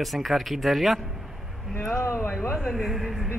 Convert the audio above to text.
Piosenkarki Delia? No, I wasn't in this.